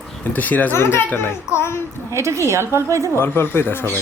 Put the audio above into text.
কিন্তু সিরাজগঞ্জেরটা নাই। কম। এটা কি অল্প অল্পই দেবো? অল্প অল্পই দাও সবাই।